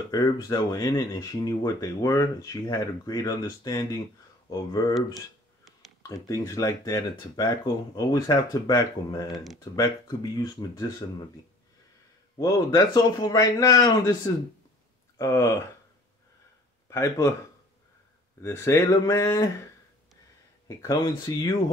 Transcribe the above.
Herbs that were in it, and she knew what they were. She had a great understanding of herbs and things like that, and tobacco. Always have tobacco, man. Tobacco could be used medicinally. Well, that's all for right now. This is Piper the Sailor Man. He coming to you.